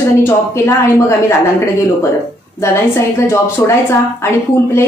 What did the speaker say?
त्यांनी जॉब केला आणि मग आम्ही दादांकडे गेलो परत. दादांनी सांगितलं जॉब सोडायचा आणि फुल प्ले.